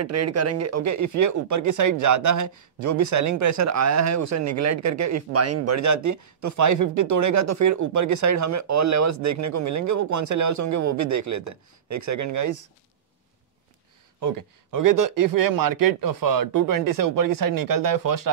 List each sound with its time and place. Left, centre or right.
0.0 s speech: right
14.2 s speech: right